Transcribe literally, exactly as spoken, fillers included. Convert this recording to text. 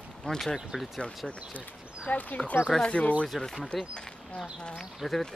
Вон чайка полетел, чайка, чайка, чайка. Какое Чайки летят у нас здесь. красивое Озеро, смотри. Ага. Это ведь.